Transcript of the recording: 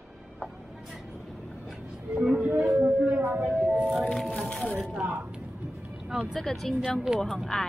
哦，这个金针菇我很爱。